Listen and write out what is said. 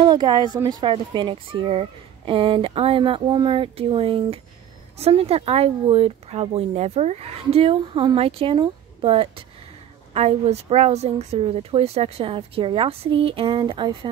Hello guys, Lumispire the Phoenix here, and I am at Walmart doing something that I would probably never do on my channel, but I was browsing through the toy section out of curiosity, and I